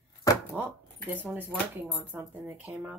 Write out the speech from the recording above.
Well, this one is working on something that came out.